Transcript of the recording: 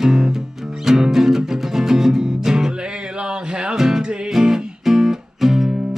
Take a lay long holiday.